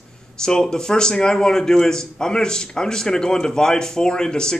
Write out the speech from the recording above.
So the first thing I want to do is I'm just going to go and divide 4 into